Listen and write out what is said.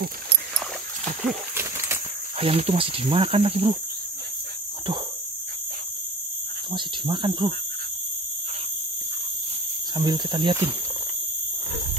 Aduh, ayam itu masih dimakan lagi bro. Aduh, itu masih dimakan bro. Sambil kita liatin.